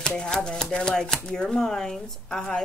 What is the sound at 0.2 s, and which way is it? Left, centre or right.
Speech, centre.